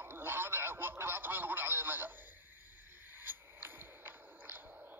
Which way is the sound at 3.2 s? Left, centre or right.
Right.